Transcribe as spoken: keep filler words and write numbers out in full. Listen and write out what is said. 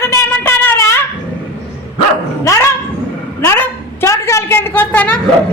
ఏమంటారా? నడు నడు, చోటు జోలికి ఎందుకు వస్తానా?